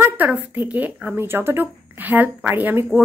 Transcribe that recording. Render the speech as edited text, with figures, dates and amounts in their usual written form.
তরফ থেকে আমি যতটুকু হেল্প পারি আমি।